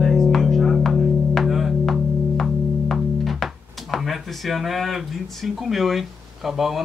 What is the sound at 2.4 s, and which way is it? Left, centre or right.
Speech, centre.